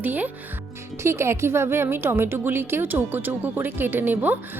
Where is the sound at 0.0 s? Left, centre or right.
Right.